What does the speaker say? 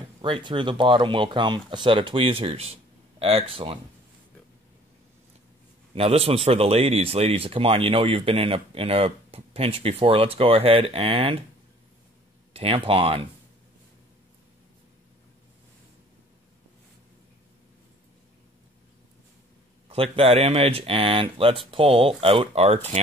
Right through the bottom will come a set of tweezers. Excellent. Now this one's for the ladies. Ladies, come on, you know you've been in a pinch before. Let's go ahead and tampon. Click that image and let's pull out our tampon.